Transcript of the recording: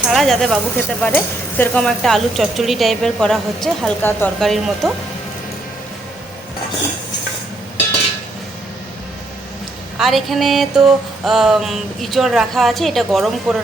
ছাড়া যাতে বাবু খেতে পারে সেরকম একটা আলু চচ্চড়ি টাইপের করা হচ্ছে, হালকা তরকারির মতো। আর এখানে তো ইঁচড় রাখা আছে, এটা গরম করে।